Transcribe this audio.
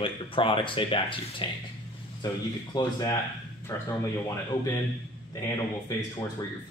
Your product, say, back to your tank. So you could close that. Whereas normally you'll want it open. The handle will face towards where you're